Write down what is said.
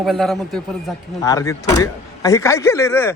Mobile जरा म्हणतोय, परत झाकी म्हणतोय. अर्धी थोडी. हे काय केलंय रे?